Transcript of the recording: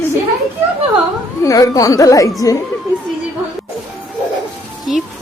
ওর গন্ধ লাগছে। কি।